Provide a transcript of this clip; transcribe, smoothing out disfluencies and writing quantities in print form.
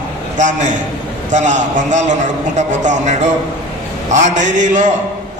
దాన్ని తన బంధాల్లో నడుపుకుంటా పోతా ఉన్నాడు. ఆ డైరీలో.